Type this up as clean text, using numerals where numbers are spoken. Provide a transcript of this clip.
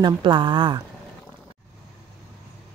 น้ำปลา